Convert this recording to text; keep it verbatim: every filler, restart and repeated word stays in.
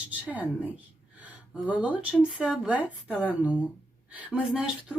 Священний. Волочимся без талану. Ми, знаєш, в.